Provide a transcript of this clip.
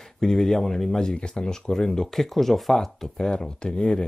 Quindi vediamo nelle immagini che stanno scorrendo che cosa ho fatto per ottenere.